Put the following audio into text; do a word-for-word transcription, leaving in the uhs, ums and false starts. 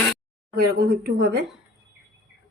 এরকম একটু হবে।